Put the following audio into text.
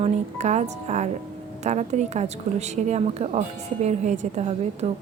অনেক কাজ, আর তাড়াতাড়ি কাজগুলো সেরে আমাকে অফিসে বের হয়ে যেতে হবে। তো।